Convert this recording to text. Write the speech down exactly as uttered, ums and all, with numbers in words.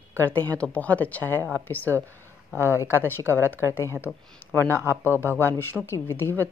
करते हैं तो बहुत अच्छा है। आप इस एकादशी का व्रत करते हैं तो, वरना आप भगवान विष्णु की विधिवत।